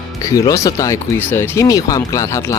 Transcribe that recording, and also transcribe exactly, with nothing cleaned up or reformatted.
คือรถสไตล์ cruiser ที่มีความกระทัดรัด